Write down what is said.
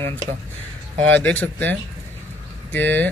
का। और देख सकते हैं कि।